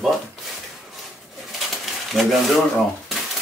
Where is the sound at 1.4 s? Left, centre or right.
Centre.